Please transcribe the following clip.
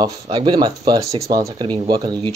Like within my first 6 months, I could have been working on the YouTube.